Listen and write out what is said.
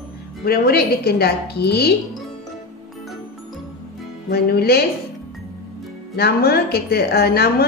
Murid-murid dikendaki menulis nama.